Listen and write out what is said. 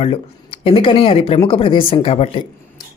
వాళ్ళు. ఎందుకని? అది ప్రముఖ ప్రదేశం కాబట్టి.